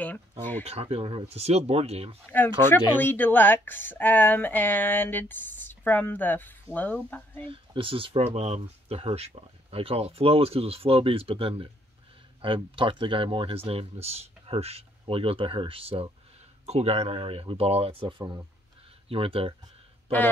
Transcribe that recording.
Game. Oh, copy. It's a sealed board game. Of Triple E Deluxe, and it's from the Flo Buy. This is from the Hirsch Buy. I call it Flo because it was Flowbees, but then I talked to the guy more, and his name is Hirsch. Well, he goes by Hirsch, so cool guy in our area. We bought all that stuff from him. You weren't there. But